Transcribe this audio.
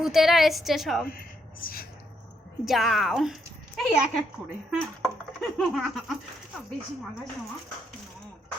ভূতেরা এসছে সব, যাও। এই এক এক করে, হ্যাঁ, বেশি মাখাস না মা।